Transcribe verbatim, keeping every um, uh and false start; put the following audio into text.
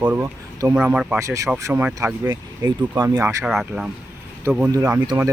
করব। তোমরা আমার পাশে সব সময় থাকবে, এইটুকু আমি আশা রাখলাম। তো বন্ধুরা, আমি তোমাদের।